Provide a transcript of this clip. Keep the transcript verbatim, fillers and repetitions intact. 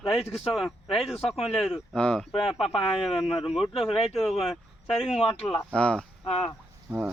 రైతుకు సు- రైతుకు సుఖం లేదు. ఆ, ప- ప- ప- మరి ఒడ్లు రైతు సరిగ్గా కొంటలా. ఆ, ఆ. ఆ.